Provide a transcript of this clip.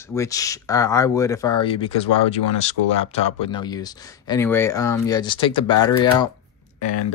Which I would if I were you, because why would you want a school laptop with no use? Anyway, yeah, just take the battery out and